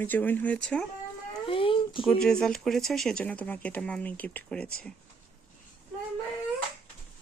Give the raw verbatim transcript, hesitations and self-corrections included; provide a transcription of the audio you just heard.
জমিন হয়েছ, good result করেছো, সেজন্য তোমাকে এটা মাম্মি গিফট করেছে।